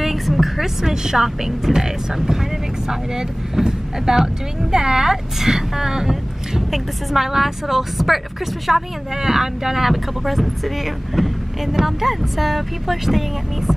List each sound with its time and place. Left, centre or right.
0.0 s a woman's voice: centre
2.9 s speech: centre
6.7 s speech: centre
11.2 s vehicle: centre
11.7 s speech: centre